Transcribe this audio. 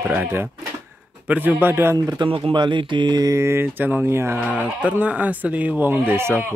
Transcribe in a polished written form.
Berada. Berjumpa dan bertemu kembali di channelnya Ternak Asli Wong Deso.